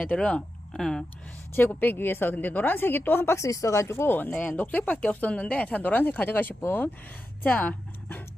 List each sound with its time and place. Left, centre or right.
0.0 s speech: centre
0.7 s speech: centre
1.5 s a woman's voice: left
3.4 s speech: left